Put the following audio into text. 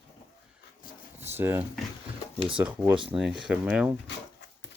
Це лисохвостний хемел.